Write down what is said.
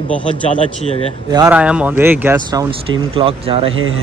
बहुत ज़्यादा अच्छी जगह है यार। I am on way Gastown steam clock जा रहे हैं।